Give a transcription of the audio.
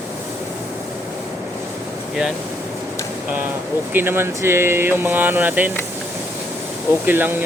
Yan. Okay naman si yung mga ano natin. Okay lang.